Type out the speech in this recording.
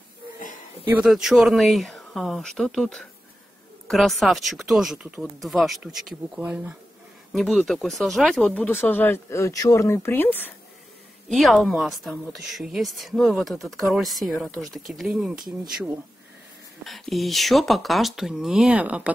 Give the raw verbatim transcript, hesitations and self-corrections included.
И вот этот черный, а, что тут? Красавчик, тоже тут вот два штучки буквально. Не буду такой сажать. Вот буду сажать черный принц и алмаз там вот еще есть. Ну и вот этот король севера тоже такие длинненькие, ничего. И еще пока что не